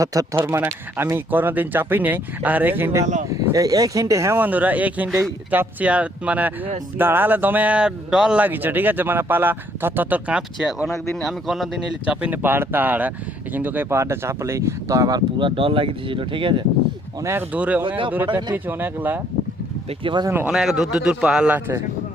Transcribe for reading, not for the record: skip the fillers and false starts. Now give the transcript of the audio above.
থর থর থর, মানে আমি কোনোদিন চাপি নেই। আর এইখানটে, হ্যাঁ বন্ধুরা, এইখানটাই চাপছি। আর মানে দাঁড়ালে দমে ডর লাগিছে, ঠিক আছে, মানে পালা থর থর থর কাঁপছে। অনেকদিন আমি কোনোদিন এই চাপিনি পাহাড় তাহাড়, কিন্তু এই পাহাড়টা চাপলেই তো আমার পুরো ডর লাগিয়েছিল, ঠিক আছে। অনেক দূরে, অনেক দূরে চাপিয়েছি, অনেক দেখতে পাচ্ছেন অনেক দূর দূর দূর পাহাড় আছে।